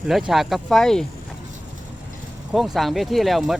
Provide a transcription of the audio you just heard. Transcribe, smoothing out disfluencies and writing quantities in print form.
เหลือฉากกับไฟ โครงสร้างเวทีแล้วหมด